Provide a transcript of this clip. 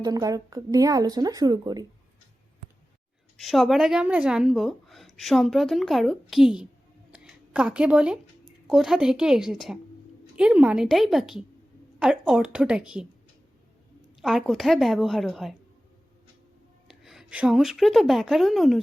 কারক নিয়ে আলোচনা শুরু করি। সবার আগে আমরা জানব সম্প্রদান কারক কী, কাকে বলে, কোথা থেকে এসেছে, এর মানেটাই বা কী, আর অর্থটা কী, আর কোথায় ব্যবহারও হয়। সংস্কৃত ব্যাকরণ অনুযায়ী।